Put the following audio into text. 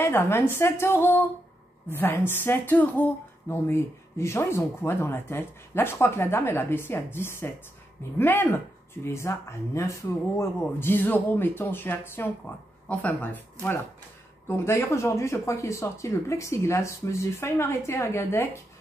À 27 euros. 27 euros. Non mais les gens, ils ont quoi dans la tête? Là, je crois que la dame, elle a baissé à 17. Mais même, tu les as à 9 euros, 10 euros, mettons, chez Action, quoi. Enfin bref, voilà. Donc d'ailleurs, aujourd'hui, je crois qu'il est sorti le plexiglas. Mais j'ai failli m'arrêter à Gadec.